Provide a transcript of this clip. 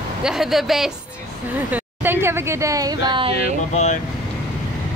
The best. Thank you. Have a good day. Bye. Thank you. Bye-bye.